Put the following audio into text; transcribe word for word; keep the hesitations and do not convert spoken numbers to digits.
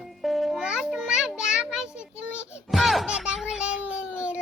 মই তোমাক বেয়া পাইছো, তুমি দাদা ঘৰলে।